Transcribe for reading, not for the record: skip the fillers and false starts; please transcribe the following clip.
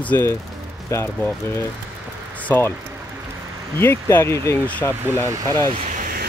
در واقع سال. یک دقیقه این شب بلندتر از.